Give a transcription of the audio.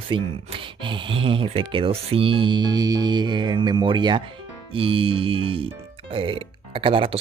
sin memoria y a cada rato.